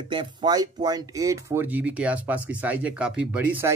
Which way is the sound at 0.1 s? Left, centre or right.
Centre.